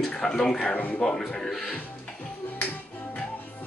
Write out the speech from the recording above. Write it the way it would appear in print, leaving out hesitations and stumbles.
To cut long hair along the bottom, is that?